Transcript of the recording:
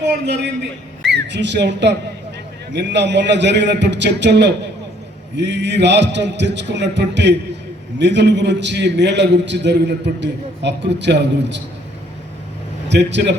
జరిగింది. మీరు చూసే ఉంటారు. నిన్న మొన్న జరిగినటువంటి చర్చల్లో ఈ రాష్ట్రం తెచ్చుకున్నటువంటి నిధుల గురించి, నీళ్ల గురించి జరిగినటువంటి అకృత్యాల గురించి తెచ్చిన.